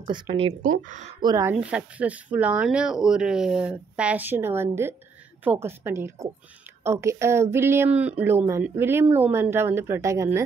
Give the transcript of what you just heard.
Focus பண்ணியிருக்கோம். ஒரு அன்சக்ஸஸ்ஃபுல்லான ஒரு பேஷனை வந்து ஃபோக்கஸ் பண்ணியிருக்கோம். ஓகே, வில்லியம் லோமேன் தான் வந்து ப்ரொட்டகனிஸ்ட்.